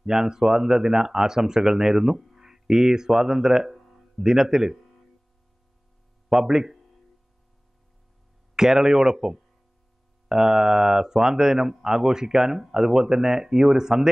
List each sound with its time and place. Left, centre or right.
0.0 s speech: centre
3.8 s a sound: centre
4.2 s speech: centre
6.2 s speech: centre
8.5 s speech: centre